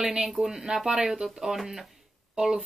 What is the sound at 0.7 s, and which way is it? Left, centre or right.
Speech, centre.